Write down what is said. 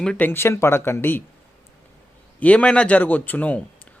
మీరు టెన్షన్ పడకండి, ఏమైనా జరగవచ్చును.